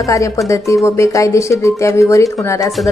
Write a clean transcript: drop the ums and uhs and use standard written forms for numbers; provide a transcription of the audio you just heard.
कार्यपद्धती व बेकायदेशीररित्या विवरित होणाऱ्या सदर.